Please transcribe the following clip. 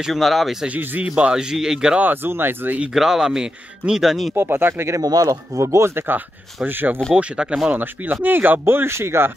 Že v naravi se že ziba, že igra zunaj z igralami, ni da ni. Pol pa takle gremo malo v gozdeka, pa še v goši takle malo našpila. Ni ga boljšega.